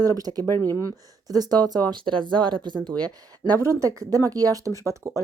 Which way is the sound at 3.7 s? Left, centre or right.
Right.